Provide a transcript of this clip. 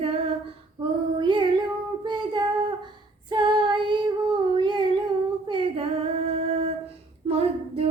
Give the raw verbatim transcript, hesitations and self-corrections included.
ఊయలూపెదా సాయి ఊయలూపెదా ముద్దు.